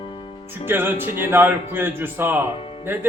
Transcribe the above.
주께서 친히 날 구해 주사 내.